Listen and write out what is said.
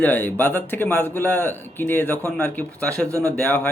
বাজার থেকে মাছগুলা কিনে যখন আর কি চাষের জন্য দেওয়া হয়।